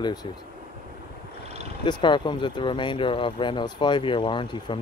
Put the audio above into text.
Bluetooth. This car comes with the remainder of Renault's 5-year warranty from